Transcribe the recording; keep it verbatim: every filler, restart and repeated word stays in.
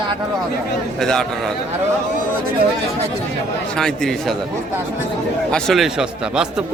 আঠারো হাজার। এই যে আঠারো হাজার। সাঁত্রিশ হাজার। আসলেই সস্তা বাস্তব।